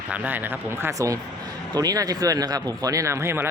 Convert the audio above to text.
ถามได้นะครับ ผมค่าส่ง ตรงนี้น่าจะเกินนะครับ ผมขอแนะนำให้มารับ